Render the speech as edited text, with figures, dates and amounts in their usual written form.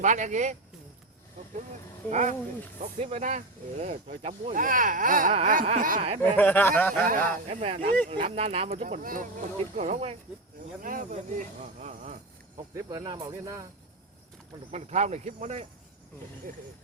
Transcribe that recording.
บาทอย่างงี้ ฮะ60ไปนะเออช่วยจับมวย เห็นไหม เห็นไหมน้ำน้ำมาทุกคนมันติดก็ร้องไว้60เลยนะเมานี่นะ มันข้าวในคลิปมาได้